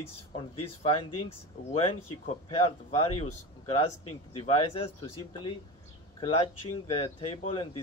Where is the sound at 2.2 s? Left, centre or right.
Left.